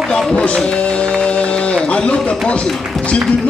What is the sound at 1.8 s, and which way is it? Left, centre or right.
Speech, left.